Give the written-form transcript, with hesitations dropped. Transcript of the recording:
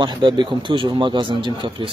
مرحبا بكم toujours في magasin جيمكا بليس.